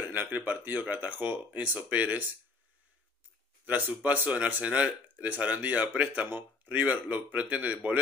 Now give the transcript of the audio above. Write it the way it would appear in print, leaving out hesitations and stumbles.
En aquel partido que atajó Enzo Pérez. Tras su paso en Arsenal de Sarandí a préstamo, River lo pretende volver.